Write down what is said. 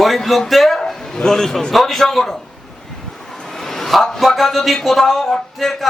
গরিব লোকদের ধনী সংগঠন। হাত পাকা যদি কোথাও অর্থের।